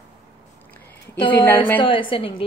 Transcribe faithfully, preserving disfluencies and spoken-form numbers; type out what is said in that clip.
Y Todo finalmente esto es en inglés.